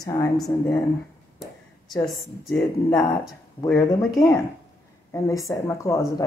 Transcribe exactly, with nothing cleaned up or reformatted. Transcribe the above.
Times and then just did not wear them again. And they sat in my closet.